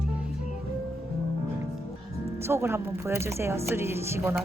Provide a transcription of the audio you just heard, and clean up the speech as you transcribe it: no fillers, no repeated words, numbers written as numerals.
속을 한번 보여주세요. 쓰리시고.